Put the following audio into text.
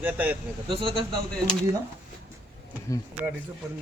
देता येत नाही. तसं कसं धावता येत? गाडीचं.